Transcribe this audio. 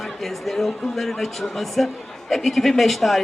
Merkezleri, okulların açılması hep 2005 tarihi.